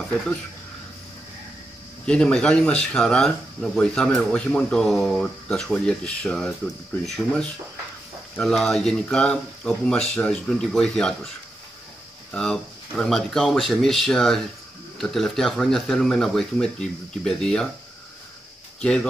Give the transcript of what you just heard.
Φέτος. Και είναι μεγάλη μας χαρά να βοηθάμε όχι μόνο τα σχολεία του νησιού μας, αλλά γενικά όπου μας ζητούν τη βοήθειά τους. Πραγματικά όμως εμείς τα τελευταία χρόνια θέλουμε να βοηθούμε την παιδεία και εδώ.